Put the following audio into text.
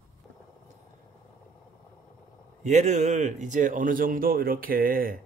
얘를 이제 어느 정도 이렇게